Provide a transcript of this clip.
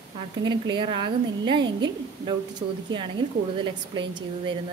ആർക്കെങ്കിലും ക്ലിയർ ആകുന്നില്ല എങ്കിൽ ഡൗട്ട് ചോദിക്കുകയാണെങ്കിൽ കൂടുതൽ എക്സ്പ്ലെയിൻ ചെയ്തു തരുന്നതായിരിക്കും.